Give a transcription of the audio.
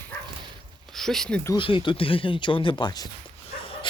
Щось не дуже і тут я нічого не бачу.